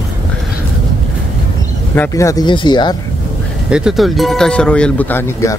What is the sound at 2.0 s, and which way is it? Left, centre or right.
Speech, centre.